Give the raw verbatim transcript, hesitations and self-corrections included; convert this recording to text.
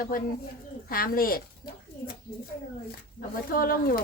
เพิ่นถามเลข เอาเบอร์โทรลงอยู่บ่